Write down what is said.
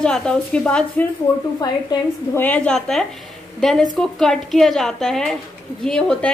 जाता है। उसके बाद फिर 4 to 5 times धोया जाता है, then इसको कट किया जाता है। ये होता है।